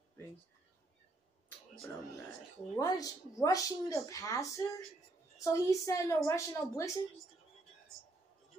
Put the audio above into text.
But I'm not. Rushing the passer? So he's setting a rushing a blitzing?